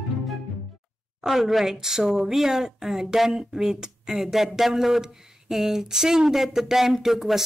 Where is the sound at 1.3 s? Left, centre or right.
Centre.